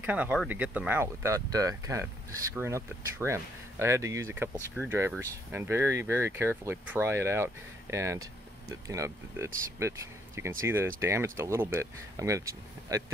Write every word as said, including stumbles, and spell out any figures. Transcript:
Kind of hard to get them out without uh, kind of screwing up the trim. I had to use a couple screwdrivers and very, very carefully pry it out, and you know, it's it. You can see that it's damaged a little bit. I'm gonna, I